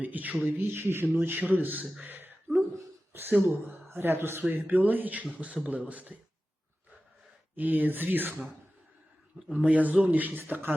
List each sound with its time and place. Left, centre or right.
0.0 s a man's voice: right
2.0 s a sound: right
3.1 s a man's voice: right
7.5 s a man's voice: right
9.5 s a man's voice: right